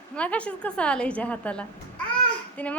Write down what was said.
मगाशीच कसं आलं हिच्या हाताला? तिने.